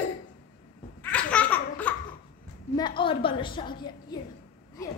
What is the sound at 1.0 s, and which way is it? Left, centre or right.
Laughter, centre.